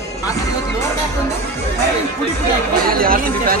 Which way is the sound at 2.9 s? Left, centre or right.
Right.